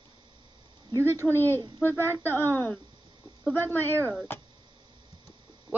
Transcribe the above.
You get 28. Put back my arrows.